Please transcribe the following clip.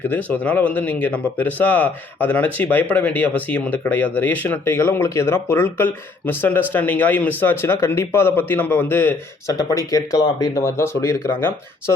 இருக்குது. ஸோ அதனால் வந்து நீங்கள் நம்ம பெருசாக அதை நினச்சி பயப்பட வேண்டிய அவசியம் வந்து கிடையாது. ரேஷன் அட்டைகள் உங்களுக்கு எதனா பொருட்கள் மிஸ் அண்டர்ஸ்டாண்டிங் ஆகி மிஸ் ஆச்சுன்னா கண்டிப்பாக அதை பற்றி நம்ம வந்து சட்டப்படி கேட்கலாம் அப்படின்ற மாதிரி தான் சொல்லியிருக்கிறாங்க. ஸோ.